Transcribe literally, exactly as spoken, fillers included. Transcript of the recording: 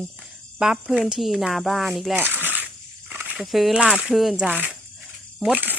ปรับพื้นที่หน้าบ้านอีกแหละ ก็คือลาดพื้นจ้ะ หมด